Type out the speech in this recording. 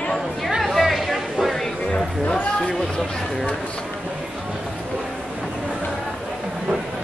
Okay, let's see what's upstairs.